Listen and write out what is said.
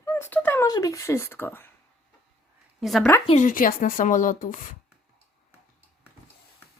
Więc tutaj może być wszystko. Nie zabraknie, rzecz jasna, samolotów.